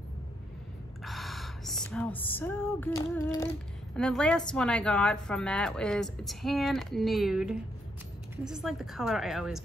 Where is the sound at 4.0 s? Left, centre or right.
Centre.